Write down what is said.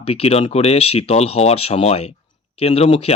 বিকিরণ করে শীতল হওয়ার সময় কেন্দ্রমুখী।